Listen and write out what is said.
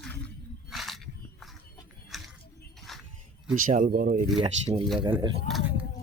বিশাল বড় এরিয়া শিমুল বাগানের।